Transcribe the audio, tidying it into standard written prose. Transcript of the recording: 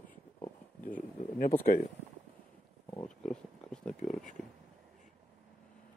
Оп, держи, не опускай ее. Вот, красноперочка.